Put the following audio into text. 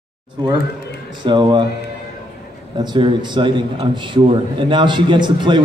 Tour, so that's very exciting, I'm sure. And now she gets to play.